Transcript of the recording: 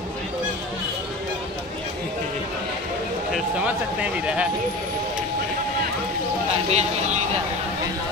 समझ सकते हैं वीरा।